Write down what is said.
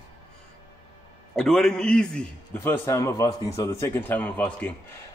It wasn't easy the first time of asking, so the second time of asking,